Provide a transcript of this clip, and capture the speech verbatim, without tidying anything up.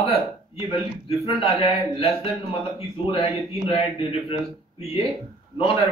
अगर ये value different आ जाए, लेस देन मतलब कि दो रहे या तीन रहे डिफरेंस, तो ये नॉन।